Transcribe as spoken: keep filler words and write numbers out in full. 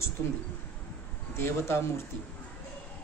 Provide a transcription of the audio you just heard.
వస్తుంది దేవతామూర్తి.